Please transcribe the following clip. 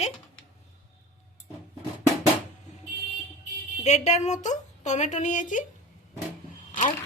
দেড়টার মতো টমেটো নিয়েছি। আর